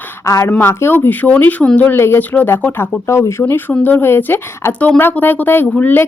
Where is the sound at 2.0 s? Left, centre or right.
Left.